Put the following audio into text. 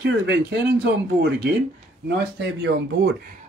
Terry Van Cannen's on board again. Nice to have you on board.